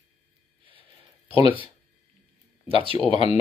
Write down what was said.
Pull it. That's your overhand.